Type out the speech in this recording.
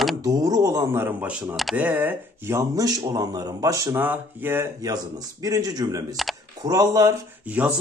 Doğru olanların başına D, yanlış olanların başına Y yazınız. Birinci cümlemiz. Kurallar yazılı.